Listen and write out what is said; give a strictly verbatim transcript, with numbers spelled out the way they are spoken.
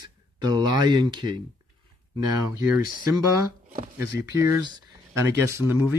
The Lion King. Now here is Simba as he appears, and I guess in the movie.